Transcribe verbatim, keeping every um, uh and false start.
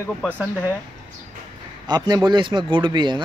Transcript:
को पसंद है। आपने बोले इसमें गुड़ भी है ना?